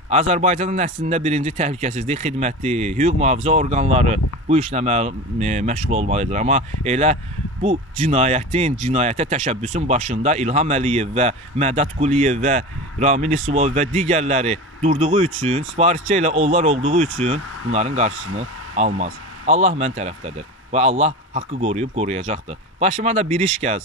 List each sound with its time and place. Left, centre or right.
0.1 s speech: centre
18.1 s speech: right
18.8 s speech: right